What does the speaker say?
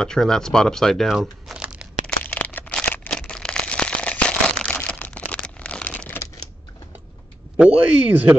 Turn that spot upside down. Blaze hit